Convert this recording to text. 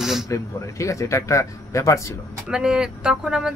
দুজন প্রেম করে, ঠিক আছে, এটা একটা ব্যাপার ছিল। মানে তখন আমাদের।